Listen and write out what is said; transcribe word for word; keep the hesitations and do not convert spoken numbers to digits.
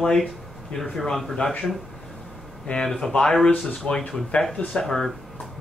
Interferon production. And if a virus is going to infect a cell or